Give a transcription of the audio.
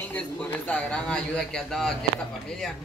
Por esta gran ayuda que has dado aquí a esta familia.